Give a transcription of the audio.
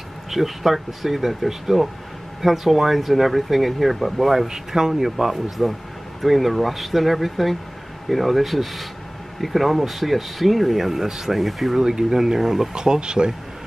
So you'll start to see that there's still pencil lines and everything in here, but what I was telling you about was the doing the rust and everything. You know, this is, you can almost see a scenery on this thing if you really get in there and look closely.